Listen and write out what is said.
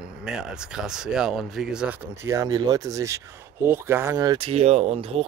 Mehr als krass. Ja, und wie gesagt, und hier haben die Leute sich hochgehangelt hier und hoch.